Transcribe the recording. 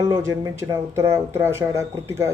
జన్మించిన ఉత్తరాషాఢ, కృత్తిక.